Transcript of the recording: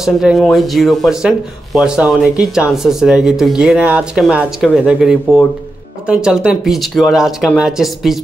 रहेंगे, वहीं 0% वर्षा होने की चांसेस रहेगी। तो ये रहे आज का मैच का वेदर की रिपोर्ट। चलते हैं पिच की ओर। आज का मैच इस पिच।